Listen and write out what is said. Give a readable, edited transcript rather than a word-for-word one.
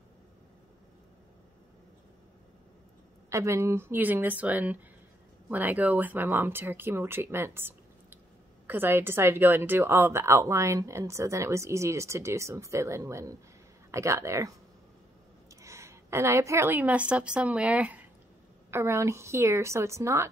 I've been using this one when I go with my mom to her chemo treatments, because I decided to go and do all of the outline, and so then it was easy just to do some fill-in when I got there. And I apparently messed up somewhere around here, so it's not